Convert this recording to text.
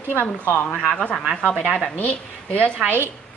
ที่มาบุญครองนะคะ ก็สามารถเข้าไปได้แบบนี้ หรือจะใช้